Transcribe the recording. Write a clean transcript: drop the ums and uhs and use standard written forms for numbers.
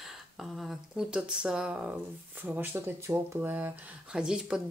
Кутаться во что-то теплое, ходить под